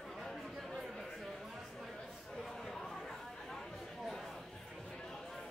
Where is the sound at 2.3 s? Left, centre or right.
Centre.